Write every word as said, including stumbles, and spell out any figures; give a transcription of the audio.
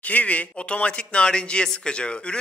Kiwi otomatik narenciye sıkacağı. Ürün.